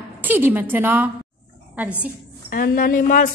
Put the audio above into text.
Qui dit maintenant? Allez-y. Un animal.